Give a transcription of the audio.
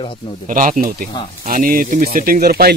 राहत नव्हते. आणि तुम्ही सेटिंग जर पाहिली.